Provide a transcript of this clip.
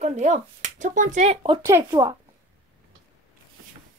건데요. 첫 번째 어택 조합.